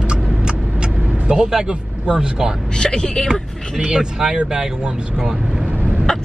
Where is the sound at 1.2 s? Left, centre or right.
Centre.